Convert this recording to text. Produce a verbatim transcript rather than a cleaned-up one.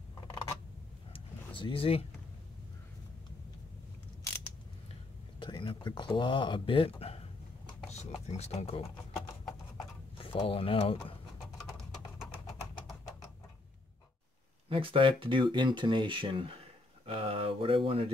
It's easy. Tighten up the claw a bit so things don't go falling out. Next I have to do intonation. Uh, what I want to